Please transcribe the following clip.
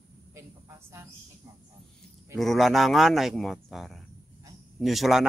Pengen ke pasar naik motor. Luru lanangan naik motor. Nyusul.